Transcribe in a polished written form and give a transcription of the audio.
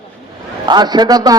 আর সেটা তো।